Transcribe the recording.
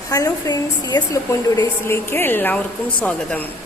Hello friends, yes ലുക്കോൺ ടുഡേയ്സിലേക്ക് എല്ലാവർക്കും സ്വാഗതം.